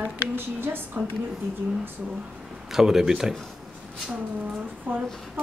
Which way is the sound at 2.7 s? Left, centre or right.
Centre.